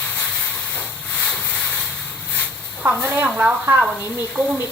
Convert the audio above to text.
ของทะเลของเราค่ะ วันนี้มีกุ้งมี